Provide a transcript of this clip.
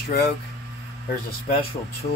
Stroke, there's a special tool.